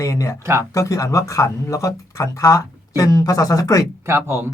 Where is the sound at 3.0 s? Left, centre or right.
Left.